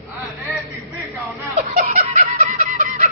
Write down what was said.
All right, Andy big on that one.